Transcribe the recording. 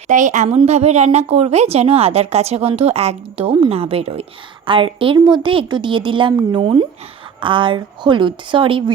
তাই এমনভাবে রান্না করবে যেন আদার কাঁচা গন্ধ একদম না বেরোয়। আর এর মধ্যে একটু দিয়ে দিলাম নুন আর হলুদ, সরি।